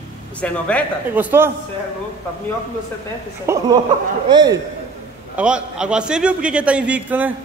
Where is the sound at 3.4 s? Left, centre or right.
Centre.